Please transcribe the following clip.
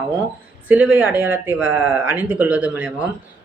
சிலுவை அடையாளத்தை அணிந்து கொள்வது மூலியமாகவும்.